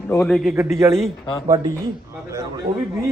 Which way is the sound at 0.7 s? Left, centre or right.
Centre.